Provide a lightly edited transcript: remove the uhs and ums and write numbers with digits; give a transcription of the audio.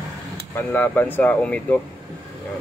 Panlaban sa umido.